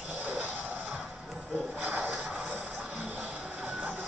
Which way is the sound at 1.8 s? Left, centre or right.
Right.